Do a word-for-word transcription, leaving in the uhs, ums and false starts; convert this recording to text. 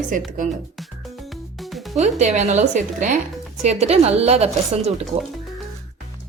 சேர்த்துக்கோங்க. உப்பு தேவையான அளவு சேர்த்துக்கிறேன். சேர்த்துட்டு நல்லா அதை பிசைஞ்சு விட்டுக்குவோம்.